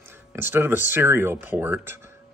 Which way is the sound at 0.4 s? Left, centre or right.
Right.